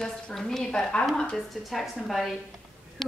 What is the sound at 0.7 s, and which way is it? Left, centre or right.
Speech, centre.